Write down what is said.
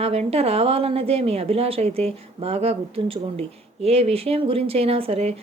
నా వెంట రావాలన్నదే మీ అభిలాష అయితే బాగా గుర్తుంచుకోండి. ఏ విషయం గురించైనా సరే.